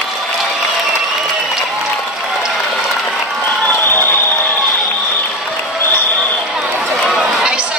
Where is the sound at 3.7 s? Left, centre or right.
Left.